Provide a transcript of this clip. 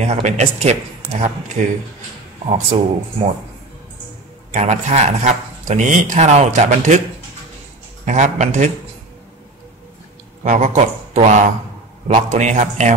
นะครับก็เป็น escape นะครับ คือ ออกสู่โหมด การวัดค่านะครับ ตัวนี้ถ้าเราจะบันทึก นะครับ บันทึก เราก็กดตัว ล็อกตัวนี้ครับ L